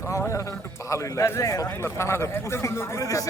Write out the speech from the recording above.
আমার এখন একটু ভালোই লাগে, সবগুলো থানা পুরে দিছে।